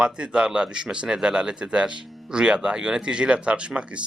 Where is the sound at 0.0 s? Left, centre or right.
Right.